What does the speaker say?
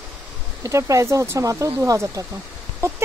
এটার প্রাইসও হচ্ছে মাত্র 2000 টাকা।